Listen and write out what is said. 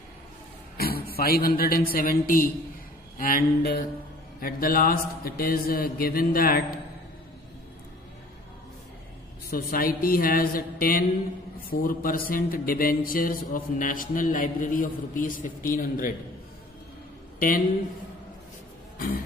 570, and at the last it is given that society has 10 4% debentures of National Library of rupees 1500. 10.